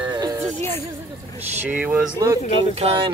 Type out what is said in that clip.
She was looking kind.